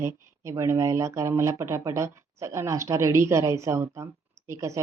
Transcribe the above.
हे बनवायला, कारण मला पटापटा सगळा नाश्ता रेडी करायचा होता. एका साईड.